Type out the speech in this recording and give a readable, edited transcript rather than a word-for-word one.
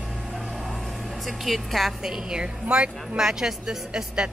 It's a cute cafe here. Mark matches this aesthetic.